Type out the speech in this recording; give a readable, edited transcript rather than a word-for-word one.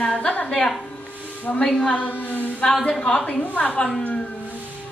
Rất là đẹp. Và mình mà vào diện khó tính mà còn.